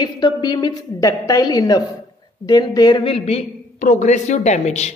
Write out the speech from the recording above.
If the beam is ductile enough, then there will be progressive damage.